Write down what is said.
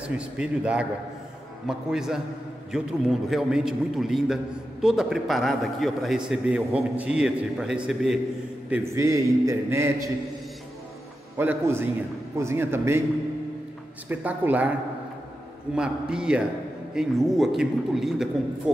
Um espelho d'água, uma coisa de outro mundo, realmente muito linda, toda preparada aqui, ó, para receber o home theater, para receber TV, internet. Olha a cozinha, cozinha também espetacular, uma pia em U aqui muito linda, com